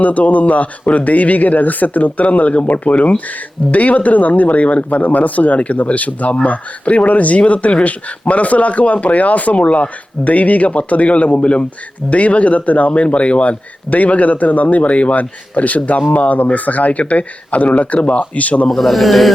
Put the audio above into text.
തോന്നുന്ന ഒരു ദൈവിക രഹസ്യത്തിന് ഉത്തരം നൽകുമ്പോൾ പോലും ദൈവത്തിന് നന്ദി പറയുവാൻ മനസ്സ് കാണിക്കുന്ന പരിശുദ്ധ അമ്മ. പ്രിയപ്പെട്ട ഒരു ജീവിതത്തിൽ മനസ്സിലാക്കുവാൻ പ്രയാസമുള്ള ദൈവിക പദ്ധതികളുടെ മുമ്പിലും ദൈവഹിതത്തിന് ആമേൻ പറയുവാൻ, ദൈവഹിതത്തിന് നന്ദി പറയുവാൻ പരിശുദ്ധ അമ്മ നമ്മെ സഹായിക്കട്ടെ. അതിനുള്ള കൃപ ഈശോ നമുക്ക് നൽകട്ടെ.